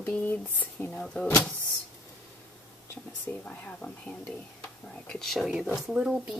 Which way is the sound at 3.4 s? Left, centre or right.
Centre.